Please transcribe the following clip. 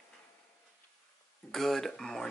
Good morning.